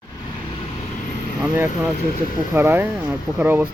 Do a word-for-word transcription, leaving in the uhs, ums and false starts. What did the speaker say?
আমি এখন আছি হচ্ছে পোখারায়, আর পোখারার অবস্থা।